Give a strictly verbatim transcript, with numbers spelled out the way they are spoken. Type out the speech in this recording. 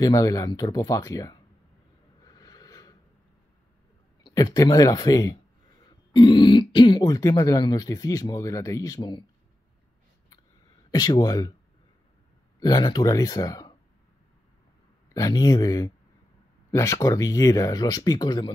Tema de la antropofagia, el tema de la fe, o el tema del agnosticismo, del ateísmo. Es igual. La naturaleza, la nieve, las cordilleras, los picos de montaña.